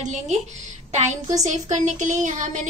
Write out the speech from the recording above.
लेंगे। टाइम को सेव करने के लिए यहाँ मैंने